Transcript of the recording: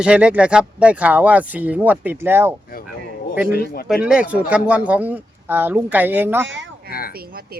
ใช่เล็กเลยครับ ได้ข่าวว่า4 งวดติดแล้ว เป็นเลขสูตรคำนวณของลุงไก่เองเนาะ สี่งวดติด